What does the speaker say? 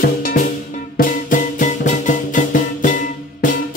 (no speech)